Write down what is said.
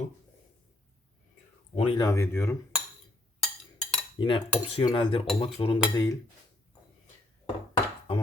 Onu ilave ediyorum. Yine opsiyoneldir, olmak zorunda değil. Ama